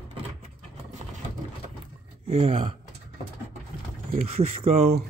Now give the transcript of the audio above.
Yeah. Cisco.